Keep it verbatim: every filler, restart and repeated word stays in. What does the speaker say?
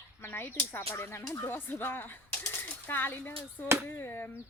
நம்ம நைட்டுக்கு சாப்பாடு என்னென்னா தோசை தான். காலையில் சோறு.